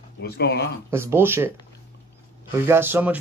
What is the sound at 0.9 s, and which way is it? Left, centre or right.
Speech, centre.